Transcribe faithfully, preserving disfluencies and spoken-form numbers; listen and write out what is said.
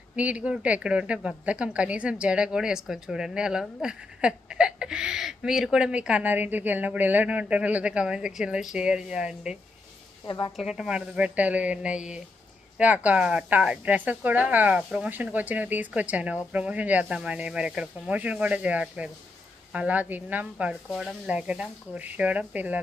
నీట్గా ఉంటే ఎక్కడ ఉంటే బద్ధకం, కనీసం జడ కూడా వేసుకొని చూడండి ఎలా ఉందో. మీరు కూడా మీ కన్నారింట్లకి వెళ్ళినప్పుడు ఎలానే ఉంటారో లేదా కమెంట్ సెక్షన్లో షేర్ చేయండి. బట్టలు గట్ట మడత పెట్టాలి ఉన్నాయి. ఒక డ్రెస్సెస్ కూడా ప్రమోషన్కి వచ్చినవి తీసుకొచ్చాను, ప్రమోషన్ చేద్దామని. మరి ఇక్కడ ప్రమోషన్ కూడా చేయట్లేదు. అలా తిన్నాం, పడుకోవడం, లెగడం, కూర్చోవడం, పిల్లలు.